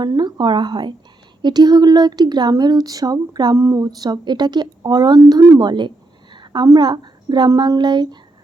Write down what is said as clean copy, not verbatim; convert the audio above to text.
রান্না করা হয়। এটি হলো একটি গ্রামের উৎসব, গ্রাম্য উৎসব। এটাকে অরন্ধন বলে। আমরা গ্রাম বাংলায়।